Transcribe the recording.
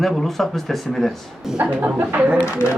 Ne bulursak biz teslim ederiz.